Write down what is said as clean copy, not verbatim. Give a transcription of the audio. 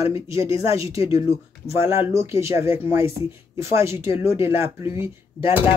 J'ai déjà ajouté de l'eau. Voilà l'eau que j'ai avec moi ici. Il faut ajouter l'eau de la pluie dans la